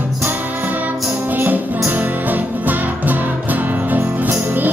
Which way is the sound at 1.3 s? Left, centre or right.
Right.